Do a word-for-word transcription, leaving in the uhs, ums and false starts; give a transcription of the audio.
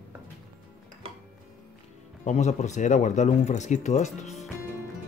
Vamos a proceder a guardarlo en un frasquito de estos.